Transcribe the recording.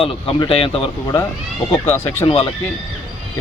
Complete అయ్యేంత వరకు కూడా ఒక్కొక్క సెక్షన్ వాళ్ళకి.